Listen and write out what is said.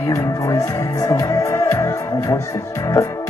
Hearing voices or Voices, but.